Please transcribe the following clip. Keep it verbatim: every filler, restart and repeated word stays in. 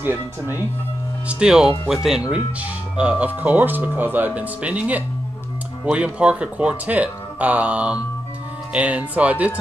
Given to me. Still within reach, uh, of course, because I've been spending it. William Parker Quartet. Um, and so I did some.